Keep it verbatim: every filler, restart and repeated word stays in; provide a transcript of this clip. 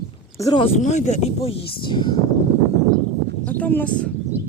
Зразу найде і поїсть. А там у нас.